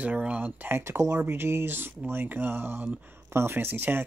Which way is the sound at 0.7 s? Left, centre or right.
Right.